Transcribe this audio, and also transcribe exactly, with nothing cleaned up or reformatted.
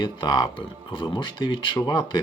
Етапи. Ви можете відчувати.